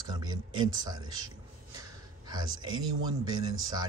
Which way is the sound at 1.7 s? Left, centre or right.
Centre.